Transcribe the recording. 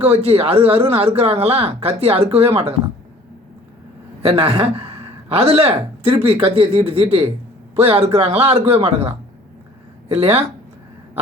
வச்சு அரு அருன்னு அறுக்கிறாங்களாம், கத்தி அறுக்கவே மாட்டேங்குதான். என்ன அதில் திருப்பி கத்தியை தீட்டி தீட்டி போய் அறுக்கிறாங்களாம், அறுக்கவே மாட்டேங்குதான் இல்லையா?